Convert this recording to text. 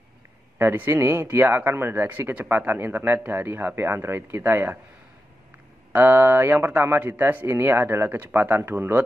Nah, di sini dia akan mendeteksi kecepatan internet dari HP Android kita ya. Yang pertama dites ini adalah kecepatan download.